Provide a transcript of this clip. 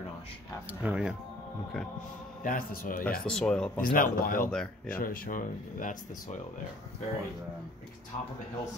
Grenache, half and half. Oh yeah. Okay. That's the soil. yeah. That's the soil up on top Isn't that of the hill there. Yeah. Sure. That's the soil there. Very like, top of the hill.